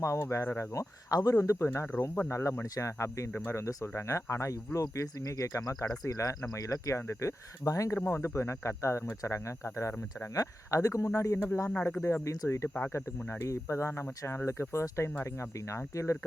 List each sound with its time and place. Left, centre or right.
0.0 s speech: left
0.7 s speech: left
7.9 s speech: left
11.3 s speech: left
11.7 s speech: left
12.0 s speech: left
13.1 s speech: left
13.4 s speech: left